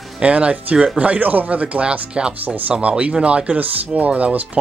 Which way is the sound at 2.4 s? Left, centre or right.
Right.